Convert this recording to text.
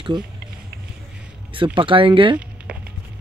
इसे पकाएंगे।